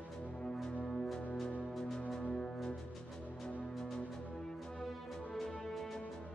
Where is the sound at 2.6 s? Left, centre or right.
Centre.